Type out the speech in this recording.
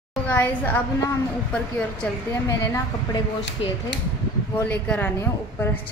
तो गाइस अब ना हम ऊपर की ओर चलते हैं। मैंने ना कपड़े वॉश किए थे, वो लेकर आने हैं ऊपर।